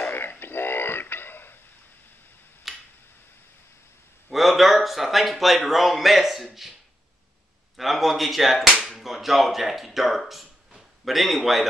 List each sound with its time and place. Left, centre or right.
0.0 s a sound: left
2.7 s tick-tock: centre
4.3 s speech: centre
7.7 s speech: centre
8.7 s whip: centre